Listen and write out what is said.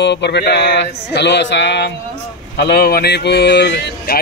Barpeta, hello Assam, hello Manipur.